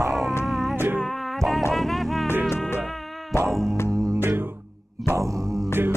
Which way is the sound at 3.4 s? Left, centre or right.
Centre.